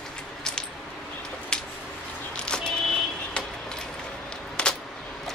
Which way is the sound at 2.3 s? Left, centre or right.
Centre.